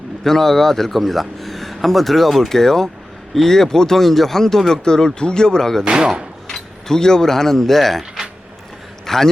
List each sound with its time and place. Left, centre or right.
0.3 s speech: centre
5.8 s speech: centre
6.5 s mechanisms: centre
9.0 s a man's voice: centre